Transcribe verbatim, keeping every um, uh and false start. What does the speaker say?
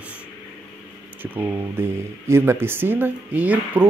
Tipo, de ir na piscina e ir pro